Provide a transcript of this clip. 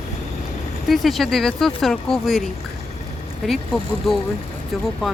1940 рік. Рік побудови цього пам'ятника.